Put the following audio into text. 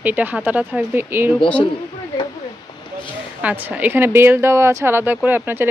এটা হাতাটা থাকবে এরকম। আচ্ছা, এখানে বেল দেওয়া আছে আলাদা করে, আপনার চাইলে।